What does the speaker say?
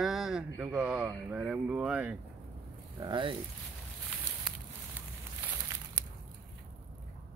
Đúng rồi, về đây ông nuôi. Đấy.